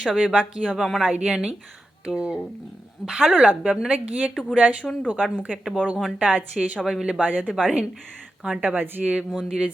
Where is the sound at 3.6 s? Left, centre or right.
Right.